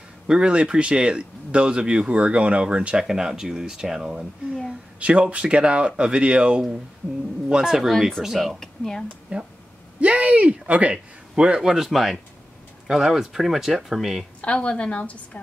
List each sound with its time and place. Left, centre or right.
0.3 s speech: centre
3.0 s speech: centre
5.0 s speech: right; by 8.5 s centre
8.5 s speech: centre
9.3 s speech: right
11.3 s speech: centre
14.4 s a woman's voice: left